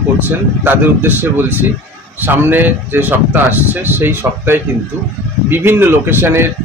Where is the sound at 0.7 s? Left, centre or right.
Right.